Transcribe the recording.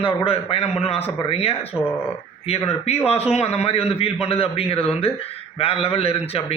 அவர் கூட பயணம் பண்ணணும்னு ஆசைப்பட்றீங்க. ஸோ இயக்குனர் பி வாசுவும் அந்த மாதிரி வந்து ஃபீல் பண்ணுது அப்படிங்கிறது வந்து வேறு லெவலில் இருந்துச்சு.